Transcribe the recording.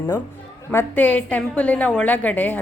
ಮತ್ತು ಟೆಂಪಲಿನ ಒಳಗಡೆ.